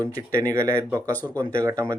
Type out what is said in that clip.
दोन चिठ्ठ्या निघाल्या आहेत. बकासूर कोणत्या गटामध्ये?